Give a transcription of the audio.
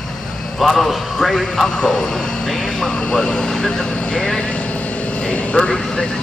Vlado's great uncle, whose name was Cvitan Gajic, a 36